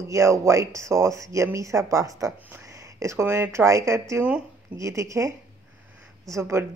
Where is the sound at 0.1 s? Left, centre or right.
Right.